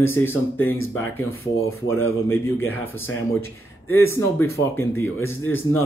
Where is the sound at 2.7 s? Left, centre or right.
Left.